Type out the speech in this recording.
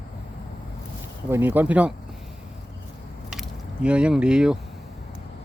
เอาไว้นี่ก่อนพี่น้อง เหยื่อยังดีอยู่